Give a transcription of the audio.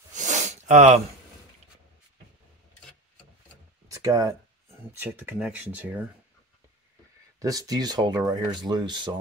It's got, check the connections here. This fuse holder right here is loose, so